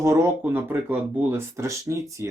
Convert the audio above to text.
Року, наприклад, були страшні ціни.